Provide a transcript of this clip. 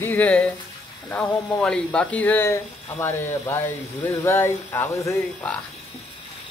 છે અને હોમવાળી બાકી છે. અમારે ભાઈ સુરેશભાઈ આવે છે. વાહ.